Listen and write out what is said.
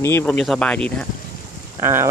นี้ลมเย็นสบายดีนะฮะ